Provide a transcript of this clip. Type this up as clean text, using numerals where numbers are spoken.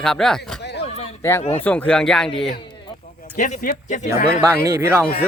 ครับเด้อ แต่งองค์ทรงเครื่องอย่างดี 70 เดี๋ยวเบิ่งบั้งนี่พี่น้อง